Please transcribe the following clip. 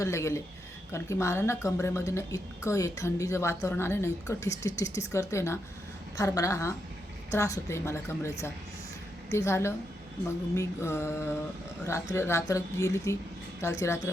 गेले, कारण की मला ना कमरेमध्ये ना इतकं हे थंडीचं वातावरण आलं ना, इतकं ठिसठिस ठिसठिस करते ना, फार मला हा त्रास होतो आहे मला कमरेचा. ते झालं. मग मी रात्र रात्र गेली ती कालची रात्र.